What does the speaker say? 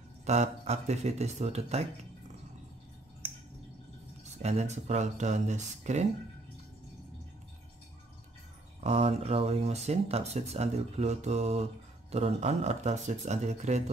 Tap activities to detect and then scroll down the screen. On rowing machine, tap switch until blue to turn on or tap switch until gray to